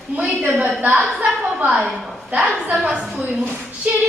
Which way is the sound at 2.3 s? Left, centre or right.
Centre.